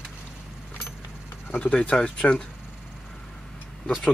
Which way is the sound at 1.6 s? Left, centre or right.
Left.